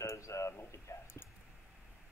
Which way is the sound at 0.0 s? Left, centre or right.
Left.